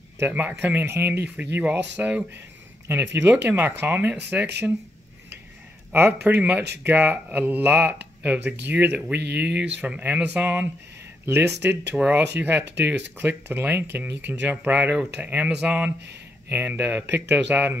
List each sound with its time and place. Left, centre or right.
0.3 s speech: right
2.9 s speech: right
5.9 s speech: right
16.4 s speech: right